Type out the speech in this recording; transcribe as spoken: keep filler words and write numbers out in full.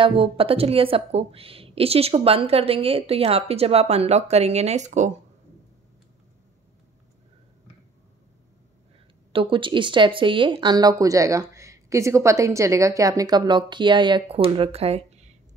वो पता चल गया सबको। इस चीज़ को बंद कर देंगे तो यहाँ पे जब आप अनलॉक करेंगे ना इसको, तो कुछ इस टाइप से ये अनलॉक हो जाएगा, किसी को पता ही नहीं चलेगा कि आपने कब लॉक किया या खोल रखा है।